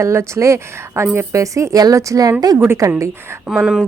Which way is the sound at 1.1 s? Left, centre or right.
Right.